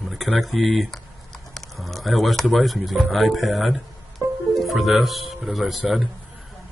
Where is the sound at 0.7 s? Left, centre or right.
Centre.